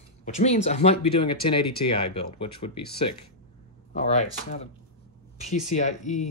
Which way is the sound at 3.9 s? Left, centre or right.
Centre.